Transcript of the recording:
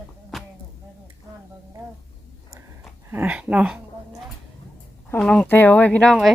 อ่ะเนาะ ของน้องเตวให้พี่น้องเอ้ย